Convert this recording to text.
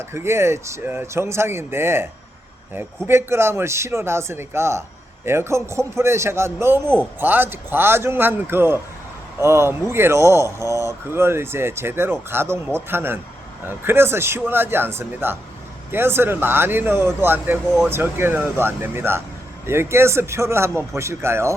그게 정상인데 900g을 실어 놨으니까 에어컨 콤프레셔가 너무 과중한 무게로 그걸 이제 제대로 가동 못하는, 그래서 시원하지 않습니다. 가스를 많이 넣어도 안 되고 적게 넣어도 안 됩니다. 여기 가스 표를 한번 보실까요?